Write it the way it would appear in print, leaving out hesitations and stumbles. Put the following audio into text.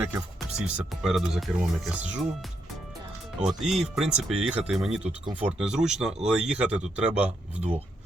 Як я всівся попереду за кермом, як я сиджу. От, і, в принципі, їхати мені тут комфортно і зручно, але їхати тут треба вдвох.